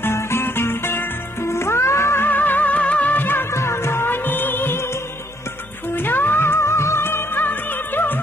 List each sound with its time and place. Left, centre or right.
0.0 s music: left
2.2 s music: left
3.2 s music of bollywood: left
3.5 s music: left
5.9 s music: left